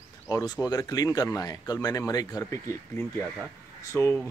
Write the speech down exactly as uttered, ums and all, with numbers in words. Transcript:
और उसको अगर क्लीन करना है, कल मैंने मेरे घर पे क्लीन किया था। सो।